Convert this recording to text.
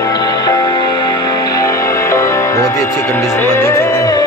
बहुत ही अच्छी कंडीशन में देख सकते हैं।